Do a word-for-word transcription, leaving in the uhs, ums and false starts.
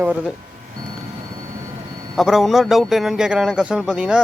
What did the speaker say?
வருது. அப்புறம் இன்னொரு டவுட் என்னென்னு கேட்குறாங்க கஸ்டமர் பார்த்தீங்கன்னா.